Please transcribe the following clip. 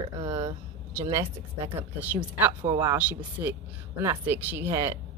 Gymnastics back up because she was out for a while. She was sick. Well, not sick. She had